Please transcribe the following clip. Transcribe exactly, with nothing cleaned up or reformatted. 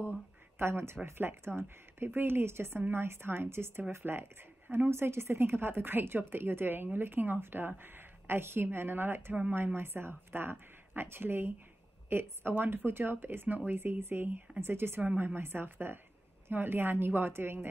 That I want to reflect on. But it really is just some nice time just to reflect and also just to think about the great job that you're doing. You're looking after a human, and I like to remind myself that actually it's a wonderful job, it's not always easy. And so just to remind myself that, you know what, Leanne, you are doing this.